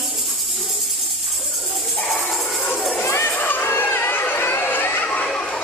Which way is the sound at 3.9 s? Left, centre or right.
Left.